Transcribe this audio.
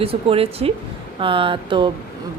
কিছু করেছি। তো।